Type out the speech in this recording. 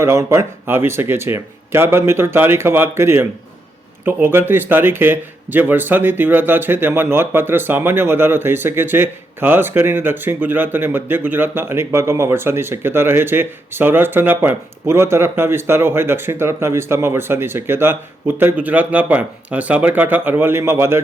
Round પણ આવી શકે છે. ત્યારબાદ મિત્રો, તારીખ વાત કરીએ તો 29 તારીખે જે વરસાદની તીવ્રતા છે તેમાં નોંધપાત્ર સામાન્ય વધારો થઈ શકે છે. ખાસ કરીને દક્ષિણ ગુજરાત અને મધ્ય ગુજરાતના અનેક ભાગોમાં વરસાદની શક્યતા રહે છે. સૌરાષ્ટ્રના પણ પૂર્વ તરફના વિસ્તારો હોય, દક્ષિણ તરફના વિસ્તારમાં વરસાદની શક્યતા. ઉત્તર ગુજરાતના પણ સાબરકાંઠા, અરવલ્લીમાં વાદળ.